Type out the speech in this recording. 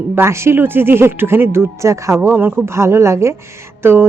বাসি লুচি দিয়ে একটুখানি দুধ চা খাবো, আমার খুব ভালো লাগে। তো।